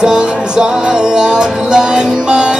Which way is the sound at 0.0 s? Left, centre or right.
Centre.